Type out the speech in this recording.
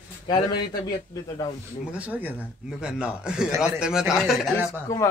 कह मेरी तबीयत भी तो डाउन थी। मैं सो गया था। नु कहा ना, रास्ते में था। इसको।